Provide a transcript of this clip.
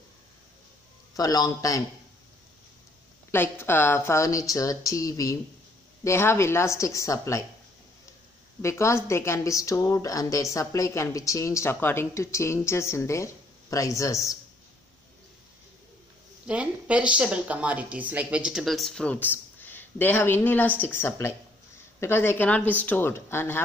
for a long time, like furniture, TV. They have elastic supply because they can be stored and their supply can be changed according to changes in their prices. Then perishable commodities like vegetables, fruits, they have inelastic supply because they cannot be stored and have